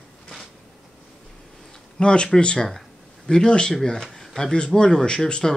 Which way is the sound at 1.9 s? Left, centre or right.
Left.